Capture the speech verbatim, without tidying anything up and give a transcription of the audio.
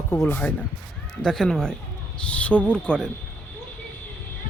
কবুল হয় না। দেখেন ভাই, সবুর করেন।